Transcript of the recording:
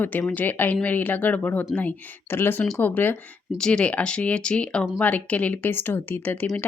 होते, म्हणजे ऐनवेळीला गडबड होत नाही. तर लसूण, खोबरं, जिरे अशी याची बारीक केलेली पेस्ट होती, तर ती मी.